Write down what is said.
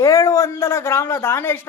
700 గ్రాముల దాన వేసిన.